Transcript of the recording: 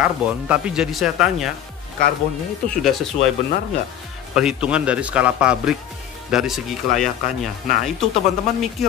Karbon, tapi jadi saya tanya, karbonnya itu sudah sesuai benar nggak perhitungan dari skala pabrik dari segi kelayakannya? Nah, itu teman-teman mikir.